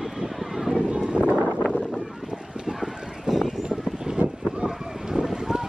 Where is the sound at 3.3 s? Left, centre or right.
Centre.